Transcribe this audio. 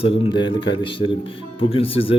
Dostlarım, değerli kardeşlerim, bugün sizlere